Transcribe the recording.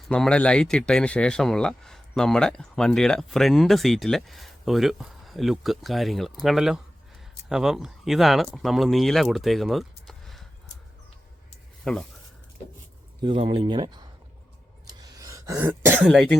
നമ്മുടെ ലൈറ്റ് ഇട്ടതിന് ശേഷമുള്ള നമ്മുടെ വണ്ടിയുടെ ഫ്രണ്ട് സീറ്റിലെ ഒരു ലുക്ക് കാര്യങ്ങൾ കണ്ടല്ലോ. അപ്പം ഇതാണ് നമ്മൾ നീല കൊടുത്തേക്കുന്നത് കണ്ടോ. ഇത് നമ്മളിങ്ങനെ ലൈറ്റും.